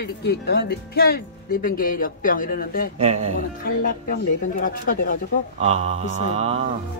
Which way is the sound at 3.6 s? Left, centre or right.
Left.